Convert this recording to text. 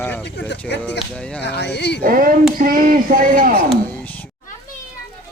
ప్రచోదయాత్. ఓం శ్రీ సాయిరామ్.